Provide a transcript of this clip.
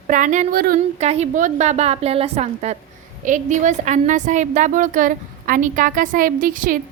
प्राण्यांवरून काही बोध बाबा आपल्याला सांगतात. एक दिवस अण्णासाहेब दाभोळकर आणि काकासाहेब दीक्षित.